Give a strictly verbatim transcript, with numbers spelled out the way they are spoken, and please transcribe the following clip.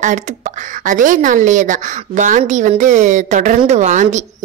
அடுத்து அதே நாள்லேயே தான் வாந்தி வந்து தொடர்ந்து வாந்தி.